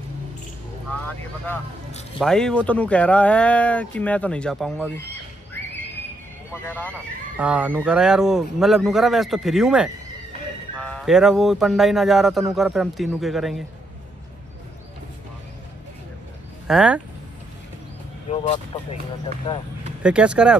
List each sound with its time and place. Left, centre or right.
0.9 s speech: centre
6.5 s speech: centre
16.6 s speech: centre
18.3 s speech: centre
20.0 s speech: centre